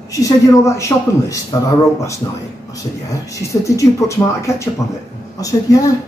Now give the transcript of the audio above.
She said, you know that shopping list that I wrote last night? I said, yeah. She said, did you put tomato ketchup on it? I said, yeah.